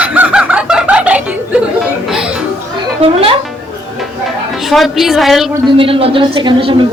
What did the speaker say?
করবো না? সবাই প্লিজ ভাইরাল করে দিও, মেয়েটা লজ্জা পাচ্ছে ক্যামেরার সামনে।